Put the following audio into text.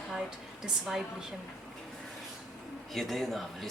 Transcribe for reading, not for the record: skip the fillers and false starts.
Des Weiblichen. Єдина в.